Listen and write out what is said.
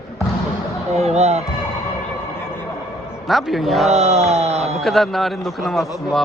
Eyvah. Ne yapıyorsun ya? Aa. Bu kadar narin dokunamazsın.